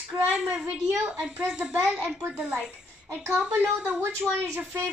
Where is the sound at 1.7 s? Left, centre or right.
Right.